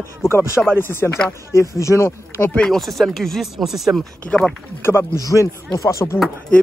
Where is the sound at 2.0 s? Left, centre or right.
Left; by 4.0 s centre.